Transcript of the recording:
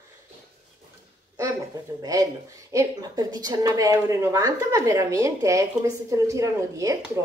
Ma è proprio bello. Ma per 19,90 euro, ma veramente è come se te lo tirano dietro.